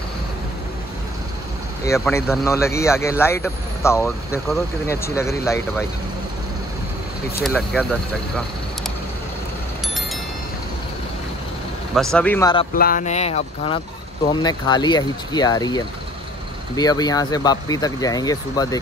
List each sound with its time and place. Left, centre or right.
1.9 s speech: centre
7.4 s speech: centre
11.9 s speech: centre
12.7 s speech: left